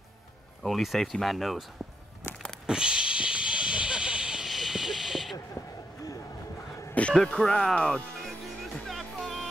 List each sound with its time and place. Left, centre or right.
0.7 s speech: centre
2.6 s a sound: centre
6.9 s music: centre
7.2 s speech: centre
8.2 s music: centre